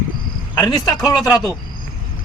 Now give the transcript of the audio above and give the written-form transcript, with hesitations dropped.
अरे नुसता खवळत राहतो.